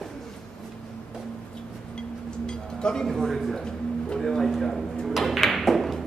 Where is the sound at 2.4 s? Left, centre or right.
Centre.